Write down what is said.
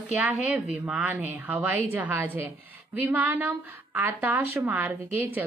क्या है? विमान है, हवाई जहाज है। विमानम आकाश मार्ग के।